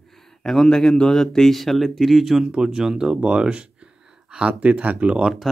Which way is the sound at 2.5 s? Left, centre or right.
Centre.